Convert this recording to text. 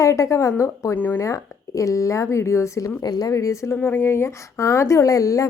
ആയിട്ടൊക്കെ വന്നു. പൊന്നൂന എല്ലാ വീഡിയോസിലും എന്ന് പറഞ്ഞു കഴിഞ്ഞാൽ ആദ്യമുള്ള എല്ലാ